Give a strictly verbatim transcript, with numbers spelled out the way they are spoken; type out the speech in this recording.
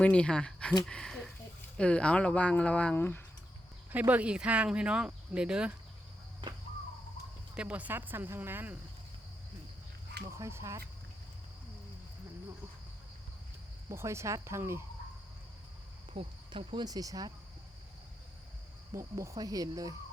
มื้อนี้ค่ะ เออ เอาระวังระวัง ให้เบิกอีกทางพี่น้อง เดี๋ยวเด้อ แต่บ่ซัดซ้ำทางนั้นบ่ค่อยชัด บ่ค่อยชัดทางนี้ผู้ทางพูนสิชัดบ่บ่ค่อยเห็นเลย